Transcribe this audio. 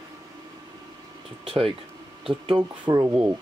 To take the dog for a walk.